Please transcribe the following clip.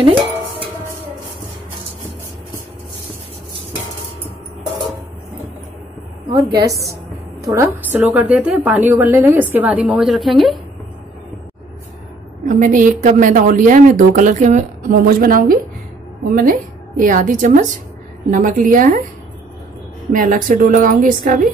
नहीं। और गैस थोड़ा स्लो कर देते हैं, पानी उबलने लगे, इसके बाद ही मोमोज रखेंगे। अब मैंने 1 कप मैदा और लिया है, मैं 2 कलर के मोमोज बनाऊंगी। वो मैंने ये आधी चम्मच नमक लिया है, मैं अलग से डो लगाऊंगी इसका भी।